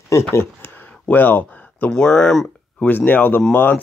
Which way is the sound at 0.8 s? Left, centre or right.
Left.